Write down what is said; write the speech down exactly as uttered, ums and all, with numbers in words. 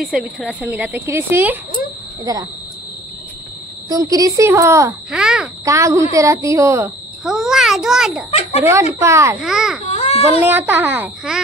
से भी थोड़ा सा मिला था। कृषि इधर आ। तुम कृषि हो? हाँ। कहाँ घूमते रहती हो? हुआ रोड। रोड पर? हाँ। बोलने आता है? हाँ।